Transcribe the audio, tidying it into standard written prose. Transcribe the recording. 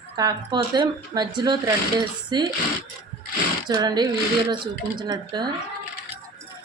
కాకపోతే మధ్యలో థ్రెడ్ వేసి చూడండి, వీడియోలో చూపించినట్టు.